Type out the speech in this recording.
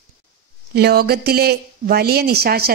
ലോകത്തിലെ വലിയ നിശാശലഭം.